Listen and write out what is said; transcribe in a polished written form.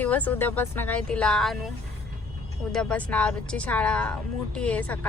दिवस, उद्यापासून काय तिला आणू. उद्यापासून आरूची शाळा मोठी आहे सकाळी.